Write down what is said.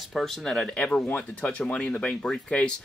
Person that I'd ever want to touch a Money in the Bank briefcase.